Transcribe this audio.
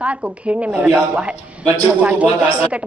को घेरने में लगा हुआ है। बच्चों को तो बहुत आसान। निकट।